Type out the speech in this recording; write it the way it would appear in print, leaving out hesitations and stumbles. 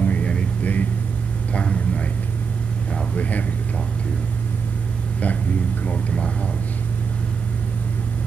Me any day, time or night, and I'll be happy to talk to you. In fact, you can come over to my house.